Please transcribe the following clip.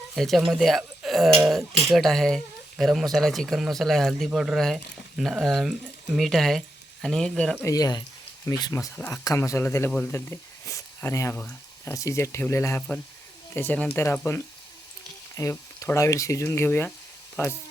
ह्याच्यामध्ये तिखट आहे, गरम मसाला, चिकन मसाला आहे, हल्दी पावडर आहे, मीठ आहे आणि गरम हे आहे मिक्स मसाला, अख्खा मसाला त्याला बोलतात ते. आणि हा बघा, अशी जे ठेवलेला आहे आपण. त्याच्यानंतर आपण हे थोडा वेळ शिजून घेऊया. 5.